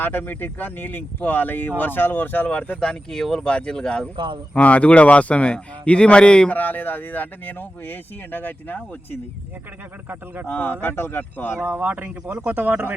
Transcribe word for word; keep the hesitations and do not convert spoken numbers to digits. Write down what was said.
Automatic గా నీళ్ళు ఇంకిపోవాలి. ఈ వర్షాలు వర్షాలు పడితే దానికి ఎవరు బాధ్యులు కాదు. కాదు. ఆ, అది కూడా వాస్తవమే. ఇది మరి రాలేదు అది ఇది అంటే నేను వేసి ఎండగట్టినా వచ్చింది. ఎక్కడికక్కడ కట్టలు కట్టుకోవాలి, ఆ, కట్టలు కట్టుకోవాలి. వాటర్ ఇంకిపోవాలి, కొత్త వాటర్.